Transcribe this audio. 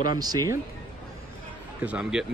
What I'm seeing, because I'm getting